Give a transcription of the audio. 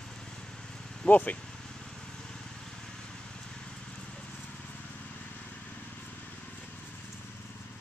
Wolfie.